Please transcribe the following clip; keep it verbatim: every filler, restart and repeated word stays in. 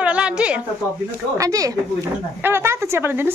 एउटा ल aunty, aunty एउटा तातो चिया बनाइदिनुहोस्।